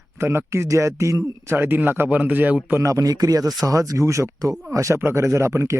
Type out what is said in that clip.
तर नक्कीच जे आहे 3-3.5 लाखापर्यंत जे आहे उत्पन्न आपण एकरी याचं सहज घेऊ शकतो, अशा प्रकारे जर आपण केलं.